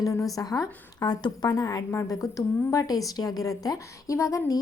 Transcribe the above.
ಸಹ ತುಪ್ಪನ ಆ್ಯಡ್ ಮಾಡಬೇಕು, ತುಂಬ ಟೇಸ್ಟಿಯಾಗಿರುತ್ತೆ. ಇವಾಗ.